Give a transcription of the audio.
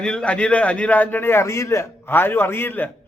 അനിൽ ആന്റണിയെ അറിയില്ല, ആരും അറിയില്ല.